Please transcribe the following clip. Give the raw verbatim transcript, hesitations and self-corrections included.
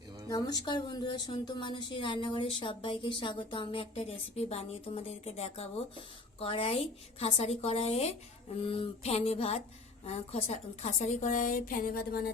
নমস্কার বন্ধুরা, সন্তু মানসী রান্নাঘরের সবাইকে স্বাগত। আমি একটা রেসিপি বানিয়ে তোমাদেরকে দেখাবো। কড়াই, খাসারি কড়াইয়ে ফ্যানে ভাত। খাসারি কড়াইয়ে ফ্যানে ভাত বানাতে।